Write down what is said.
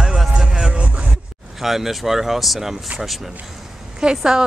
Hi, Weston Harrell. Hi, Mitch Waterhouse, and I'm a freshman. Okay, so